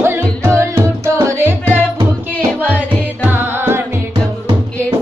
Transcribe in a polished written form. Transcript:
लूटो लूटो रे प्रभु के वरदान, डमरू के।